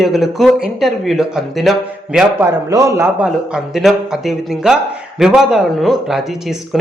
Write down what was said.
ఉద్యోగులకు ఇంటర్వ్యూలు అందున, వ్యాపారంలో లాభాలు అందున, అదేవిధంగా వివాదాలను రాజీ చేసుకుని.